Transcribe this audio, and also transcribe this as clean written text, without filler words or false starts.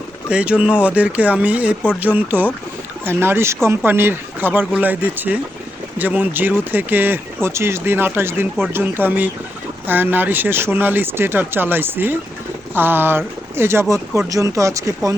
এই জন্য ওদেরকে আমি এই পর্যন্ত নারিশ কোম্পানির খাবারগুলাই দিচ্ছি। যেমন 0 থেকে 25 দিন 28 দিন পর্যন্ত আমি নারিশের সোনালি স্টেটার চালাইছি। আর এ যাবৎ পর্যন্ত আজকে